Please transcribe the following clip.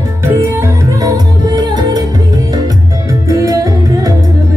Tiada berarti, tiada.